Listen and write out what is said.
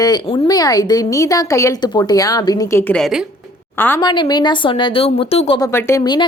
உண்மையா இது, நீ தான் கையெழுத்து போட்டியா அப்படின்னு கேட்குறாரு. ஆமான்னு மீனா சொன்னதும் முத்து கோபப்பட்டு மீனா.